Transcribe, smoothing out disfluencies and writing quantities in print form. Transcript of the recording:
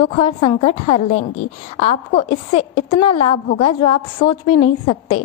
दुख और संकट हर लेंगी। आपको इससे इतना लाभ होगा जो आप सोच भी नहीं सकते।